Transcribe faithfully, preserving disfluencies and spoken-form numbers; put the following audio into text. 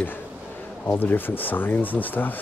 All the different signs and stuff.